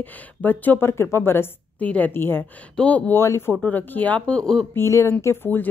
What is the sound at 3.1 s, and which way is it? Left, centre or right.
Speech, left.